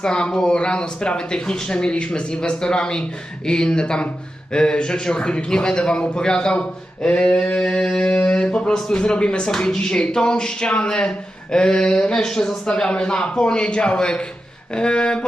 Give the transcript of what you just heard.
Bo rano sprawy techniczne mieliśmy z inwestorami i inne tam rzeczy, o których nie będę Wam opowiadał. Po prostu zrobimy sobie dzisiaj tą ścianę, resztę zostawiamy na poniedziałek.